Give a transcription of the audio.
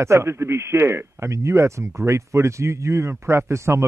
Stuff is to be shared. I mean, you had some great footage. You even prefaced some